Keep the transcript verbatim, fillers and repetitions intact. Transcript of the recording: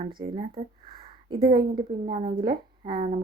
ഇതിനകത്ത് ഇത് കഴിഞ്ഞിട്ട് പിന്നെ ആണെങ്കിൽ.